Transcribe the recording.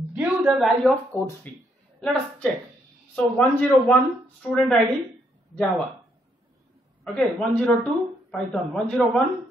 Give the value of course fee. Let us check. So 101 student ID Java. Okay, 102 Python, 101.